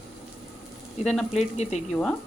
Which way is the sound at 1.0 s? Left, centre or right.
Centre.